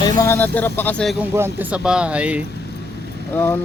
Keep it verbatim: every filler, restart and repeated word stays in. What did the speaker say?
May mga natira pa kasi kong guwante sa bahay. Uh,